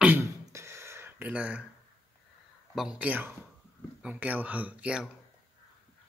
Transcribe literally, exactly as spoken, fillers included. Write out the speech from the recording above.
Đây là bong keo, bong keo hở keo.